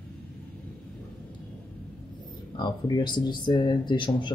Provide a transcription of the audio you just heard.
Fourier সিরিজে যে সমস্যা।